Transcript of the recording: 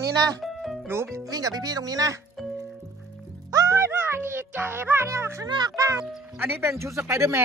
นี้นะ หนูวิ่งกับพี่ๆตรงนี้นะ โอ้ยพ่อดีใจพ่อได้ออกข้างนอกบ้าน อันนี้เป็นชุดสไปเดอร์แม